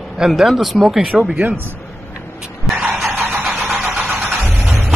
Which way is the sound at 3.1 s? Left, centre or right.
Right.